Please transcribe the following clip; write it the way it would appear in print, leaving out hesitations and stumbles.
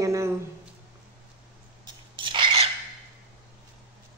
Nang.